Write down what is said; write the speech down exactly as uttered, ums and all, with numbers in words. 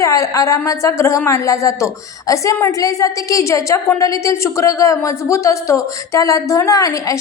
आरामाचा ग्रह मानला जातो. असे म्हटले जाते की ज्याच्या कुंडलीतील शुक्र ग्रह मजबूत असतो त्याला धन आणि.